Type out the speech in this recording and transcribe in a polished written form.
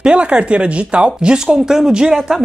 pela carteira digital, descontando diretamente